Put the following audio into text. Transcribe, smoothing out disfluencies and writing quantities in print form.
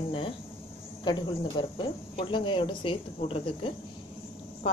எண்ணெய், கடுகு உளுந்த பருப்பு, புடலங்காயோடு சேர்த்து போடுறதுக்கு.